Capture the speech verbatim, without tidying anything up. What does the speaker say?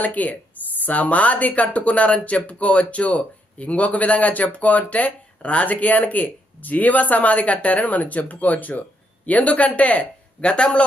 సమాధి కట్టుకున్నారని చెప్పుకోవచ్చు. ఇంకొక విధంగా చెప్పుకోవంటే రాజకీయానికి జీవ సమాధి కట్టారని మనం చెప్పుకోవచ్చు. ఎందుకంటే గతంలో.